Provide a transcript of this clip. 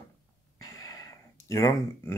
You don't